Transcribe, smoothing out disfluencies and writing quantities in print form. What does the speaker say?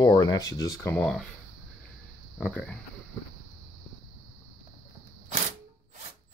And that should just come off. Okay.